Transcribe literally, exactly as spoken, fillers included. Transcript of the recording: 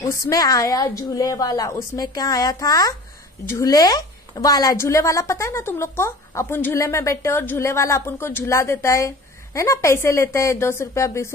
उसमें आया झूले वाला। उसमें क्या आया था? झूले वाला। झूले वाला पता है ना तुम लोग को? अपन झूले में बैठते और झूले वाला अपन को झूला देता है, है ना? पैसे लेते हैं, दस रुपया, बीस।